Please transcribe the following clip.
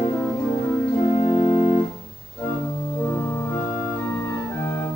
(no speech)